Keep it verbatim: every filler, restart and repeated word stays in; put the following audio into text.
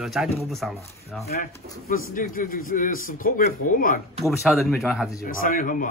这个假酒我不上了，啊。哎，不是你这这是是可不可以喝嘛？我不晓得里面装啥子酒哈。上一下嘛。